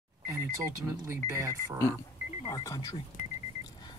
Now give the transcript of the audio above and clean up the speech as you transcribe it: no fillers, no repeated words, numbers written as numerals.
And it's ultimately bad for our country.